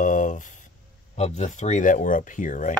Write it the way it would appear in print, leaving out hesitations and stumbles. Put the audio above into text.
Of the three that were up here, right?